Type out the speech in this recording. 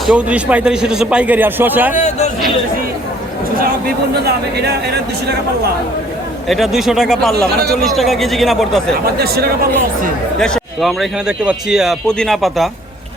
34, 45, সেটা হচ্ছে পাইকারি। আর শসা? বিভিন্ন দাম, এটা 200 টাকা পাল্লা। এটা 200 টাকা পাল্লা, মানে 40 টাকা কেজি কিনা পড়তেছে। আমার 150 টাকা পাল্লা আছে। তো আমরা এখানে দেখতে পাচ্ছি পুদিনা পাতা।